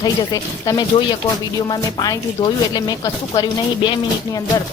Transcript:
થઈ જશે. તમે જોઈ શકો વિડીયોમાં, મેં પાણીથી ધોયું એટલે મેં કશું કર્યું નહીં. 2 મિનિટની અંદર.